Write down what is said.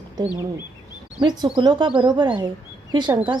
चुकते म्हणून. मी चुकलो का बरोबर आहे ही शंका.